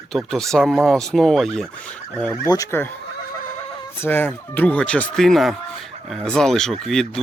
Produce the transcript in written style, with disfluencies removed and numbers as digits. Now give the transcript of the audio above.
Тобто сама основа є. Бочка — це друга частина, залишок від.